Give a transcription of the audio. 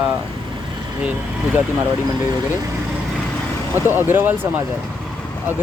हे गुजराती मारवाडी मंडळी वगैरे. मग तो अग्रवाल समाज आहे.